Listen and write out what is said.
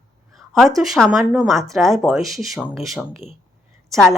হয়তো সামান্য মাত্রায় বয়সের সঙ্গে সঙ্গে।